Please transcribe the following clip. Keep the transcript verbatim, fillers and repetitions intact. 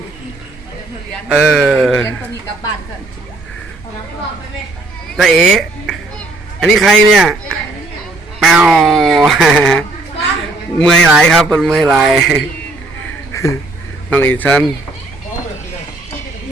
เออ คนนี้กลับบ้านก่อน ตาเอ๋ อันนี้ใครเนี่ย แมว เมื่อยหลายครับมันเมื่อยหลาย น้องอีชัน